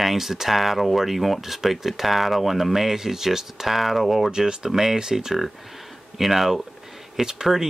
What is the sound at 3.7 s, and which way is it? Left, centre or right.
Speech, centre.